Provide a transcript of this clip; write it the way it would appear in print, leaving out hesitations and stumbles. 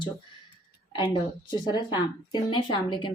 And చూసారా, తిన్నే family కింద.